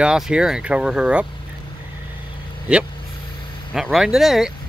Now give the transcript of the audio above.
Off here and cover her up. Yep, not riding today.